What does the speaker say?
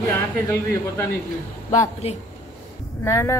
आंखें जल रही है, पता नहीं क्यों। बाप रे। ના ના.